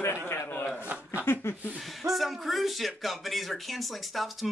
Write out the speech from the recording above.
Some cruise ship companies are canceling stops to